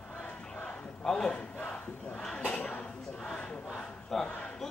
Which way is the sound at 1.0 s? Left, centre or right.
Centre.